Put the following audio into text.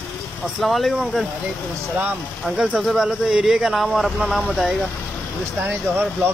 अस्सलाम वालेकुम अंकल। वालेकुम अस्सलाम। अंकल सबसे पहले तो एरिया का नाम और अपना नाम बताइएगा। गुलिस्तान जौहर ब्लॉक।